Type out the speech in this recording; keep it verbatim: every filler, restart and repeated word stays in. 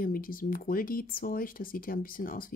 Hier mit diesem Goldi-Zeug, das sieht ja ein bisschen aus wie